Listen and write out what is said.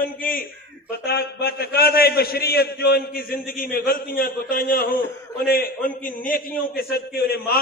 उनकी बतकाज़ा बशरियत जो उनकी जिंदगी में गलतियां कोताहियां हों, उन्हें उनकी नेकियों के सदक़े उन्हें माफ।